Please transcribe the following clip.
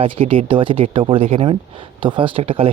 আজকে ডেট দেওয়া আছে, ডেটটা উপরে দেখে নেবেন। তো ফার্স্ট একটা কালেকশন।